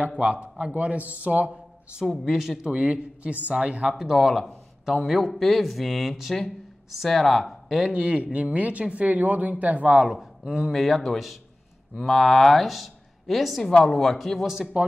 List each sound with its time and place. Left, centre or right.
0.0 s speech: right
2.0 s a man's voice: centre
2.3 s speech: centre; by 3.9 s right
4.0 s a man's voice: centre
7.9 s speech: right
10.0 s a man's voice: centre